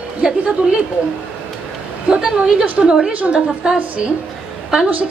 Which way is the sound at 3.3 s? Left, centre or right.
Right.